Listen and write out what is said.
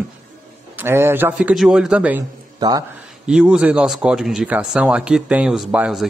Já fica de olho também, tá? E usa aí nosso código de indicação. Aqui tem os bairros.